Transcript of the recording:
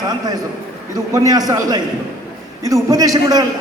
ಅಂತ ಹೆಸರು. ಇದು ಉಪನ್ಯಾಸ ಅಲ್ಲ, ಇದು ಉಪದೇಶ ಕೂಡ ಅಲ್ಲ.